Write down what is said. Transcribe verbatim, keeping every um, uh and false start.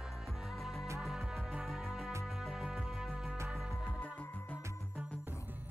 (no speech)